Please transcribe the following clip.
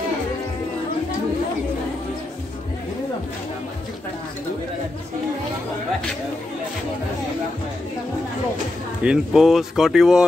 Info Scotty.